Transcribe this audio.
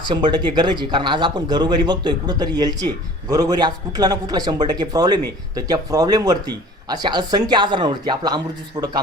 100% गरज आहे, कारण आज आपण घरोघरी बघतोय कुठंतरी हेल्थचे घरोघरी आज कुठला ना कुठला 100% प्रॉब्लेम आहे. तर त्या प्रॉब्लेमवरती, अशा असंख्य आजारांवरती आपलं अमृत ज्यूस प्रोडक्ट काम.